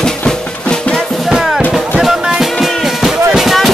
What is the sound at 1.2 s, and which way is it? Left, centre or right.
Music, centre.